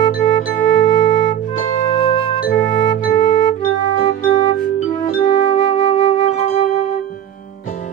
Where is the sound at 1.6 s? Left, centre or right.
Left.